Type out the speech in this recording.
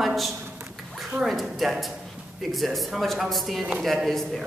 Much current debt exists? How much outstanding debt is there?